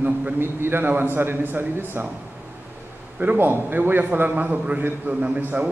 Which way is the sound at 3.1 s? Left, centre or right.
Right.